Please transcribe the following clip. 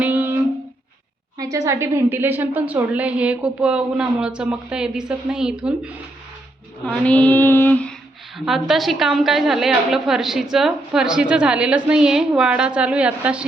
आणि ह्याच्यासाठी व्हेंटिलेशन पण सोडलं आहे. हे खूप उन्हामुळं चमकतं आहे, दिसत नाही इथून. आणि आत्ताशी काम काय झालं आहे आपलं फरशीचं झालेलंच नाही आहे, वाडा चालू आहे आत्ताशी.